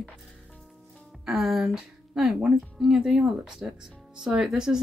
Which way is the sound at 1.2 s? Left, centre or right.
Centre.